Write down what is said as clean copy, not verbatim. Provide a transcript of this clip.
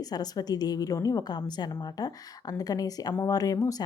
సరస్వతీదేవిలోని ఒక అంశ అనమాట. అందుకనేసి అమ్మవారు ఏమో.